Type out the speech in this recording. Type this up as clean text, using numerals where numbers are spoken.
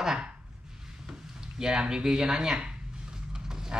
Giờ làm review cho nó nha.